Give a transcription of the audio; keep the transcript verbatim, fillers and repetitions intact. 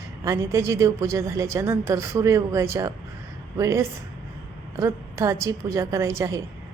आणि त्याची देवपूजा झाल्याच्या नंतर सूर्य उगायच्या वेळेस रथाची पूजा करायची आहे.